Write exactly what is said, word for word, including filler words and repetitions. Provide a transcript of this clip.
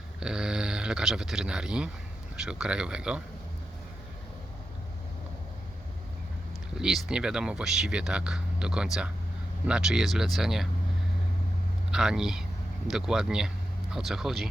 Lekarza weterynarii naszego krajowego. List nie wiadomo właściwie tak do końca na czyje zlecenie, ani dokładnie o co chodzi.